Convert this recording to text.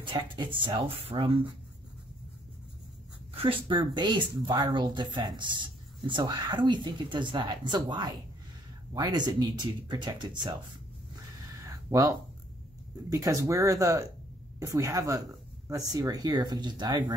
Protect itself from CRISPR-based viral defense. And so how do we think it does that? And so why? Why does it need to protect itself? Well, because if we have a, let's see right here, if we just diagram.